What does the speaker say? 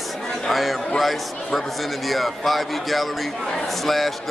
I am Bryce, representing the 5E Gallery slash.